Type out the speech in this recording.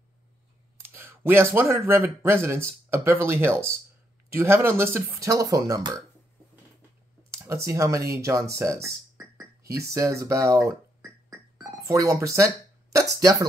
We asked 100 residents of Beverly Hills, do you have an unlisted telephone number? Let's see how many John says. He says about 41%. That's definitely